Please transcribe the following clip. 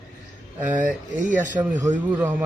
এই আসামি হবিবুর রহমান।